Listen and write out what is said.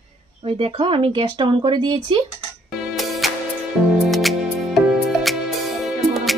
ওই দেখো আমি গ্যাসটা অন করে দিয়েছি।